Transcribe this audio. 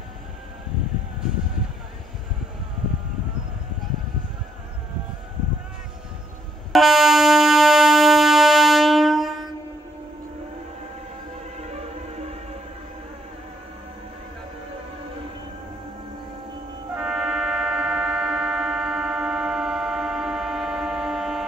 (no speech)